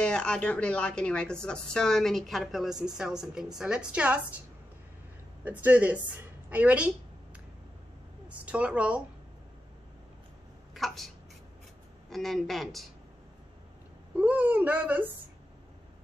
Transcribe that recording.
I don't really like anyway because it's got so many caterpillars and cells and things. So let's do this. Are you ready? It's toilet roll, cut, and then bent. Ooh, I'm nervous.